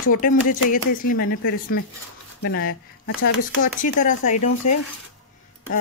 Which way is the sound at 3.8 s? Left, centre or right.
Left.